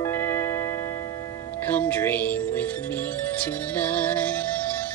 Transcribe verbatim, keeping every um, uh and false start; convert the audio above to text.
Come dream with me tonight.